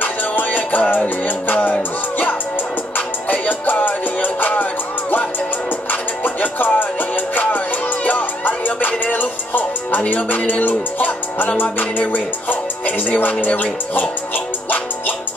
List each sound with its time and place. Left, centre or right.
0.0 s music: left
5.9 s music: left